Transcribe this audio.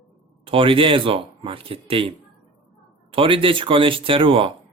Tori de ezo, marketteyim. Tori de çkone şteru wo.